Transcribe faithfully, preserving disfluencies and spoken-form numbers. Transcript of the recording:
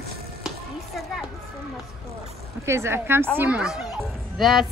You said that this one was cool. Okay, Zach, come see more. That's.